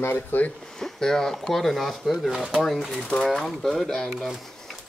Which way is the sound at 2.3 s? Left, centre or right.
Centre.